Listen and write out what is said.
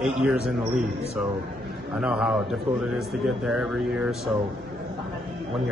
8 years in the league, so I know how difficult it is to get there every year. So when you're